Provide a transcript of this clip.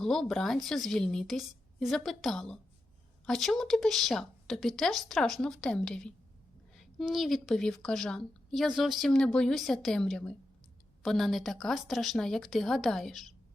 Бранцю звільнитись і запитало: "А чому ти пищав? Тобі теж страшно в темряві?" "Ні, — відповів кажан, — я зовсім не боюся темряви. Вона не така страшна, як ти гадаєш.